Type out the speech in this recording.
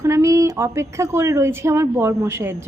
এখন আমি অপেক্ষা করে রয়েছি আমার বরমশাইয়ের জন্য।